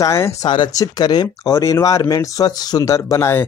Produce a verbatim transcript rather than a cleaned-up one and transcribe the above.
संरक्षित करें और इन्वायरमेंट स्वच्छ सुंदर बनाएं।